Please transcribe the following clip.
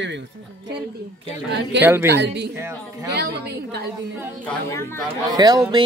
Kelvin. Kelvin. Kelvin. Kelvin.